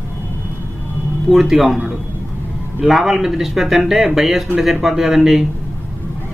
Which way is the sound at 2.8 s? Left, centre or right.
Centre.